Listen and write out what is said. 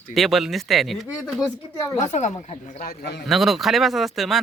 Table निसतंय नीट. इथं घुस किती आपला. बसू का मग खाली? नको नको, खाली बसत असतं. मान.